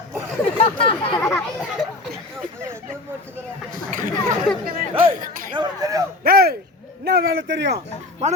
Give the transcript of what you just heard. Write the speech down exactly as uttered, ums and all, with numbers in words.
ஏய், என்ன வேலை தெரியும்? டேய், என்ன வேலை தெரியும்? பணம்.